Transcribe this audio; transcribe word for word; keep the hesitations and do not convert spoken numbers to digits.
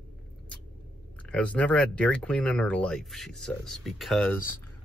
Has never had Dairy Queen in her life, she says, because